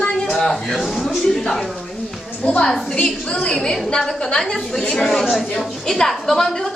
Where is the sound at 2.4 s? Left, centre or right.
Left.